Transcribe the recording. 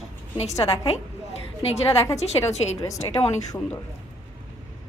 নেক্সটটা দেখাই। নেক্সট যেটা দেখাচ্ছি সেটা হচ্ছে এই ড্রেসটা, এটা অনেক সুন্দর।